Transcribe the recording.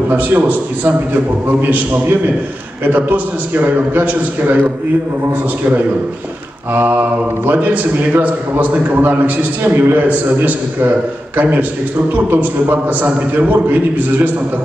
На Всеволожск и Санкт-Петербург, но в меньшем объеме. Это Тосненский район, Гатчинский район и Ломоносовский район. А владельцами ленинградских областных коммунальных систем являются несколько коммерческих структур, в том числе Банка Санкт-Петербурга и небезызвестного.